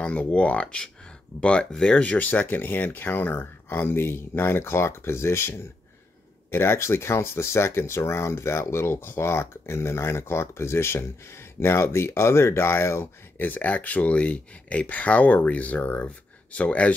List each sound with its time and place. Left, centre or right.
0.0 s speech: centre